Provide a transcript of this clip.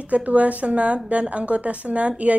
Ketua Senat dan anggota Senat. Ia.